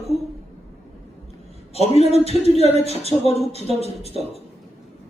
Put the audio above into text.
않고 법이라는 테두리 안에 갇혀가지고 부담스럽지도 않고.